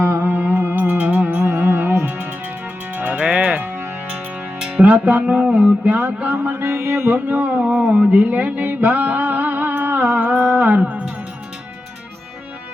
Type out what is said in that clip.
અરે. ત્રાતાનું ત્યાં કામ નહીં, ભૂમ્યો જીલે નહીં ભાર.